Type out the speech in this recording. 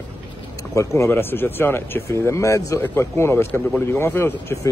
Qualcuno per associazione ci è finito in mezzo e qualcuno per scambio politico mafioso ci è finito.